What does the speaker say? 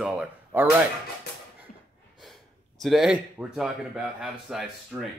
All right. Today, we're talking about how to size string.